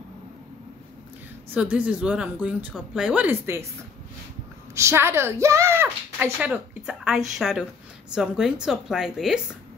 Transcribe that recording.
So this is what I'm going to apply. What is this? Shadow. Yeah, eyeshadow. It's an eyeshadow. So I'm going to apply this.